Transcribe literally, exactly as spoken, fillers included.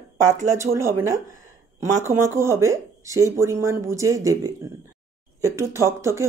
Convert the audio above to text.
পাতলা ঝোল হবে না, মাখো মাখো হবে, সেই পরিমাণ বুঝেই দেবেন। একটু থকথকে।